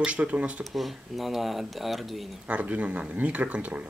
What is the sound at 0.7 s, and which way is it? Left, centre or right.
Speech, centre.